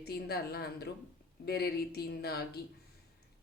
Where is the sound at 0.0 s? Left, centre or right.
Left.